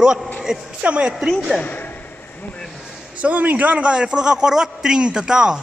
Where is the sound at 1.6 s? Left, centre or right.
Left.